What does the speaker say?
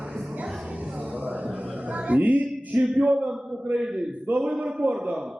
І чемпіоном України з новим рекордом.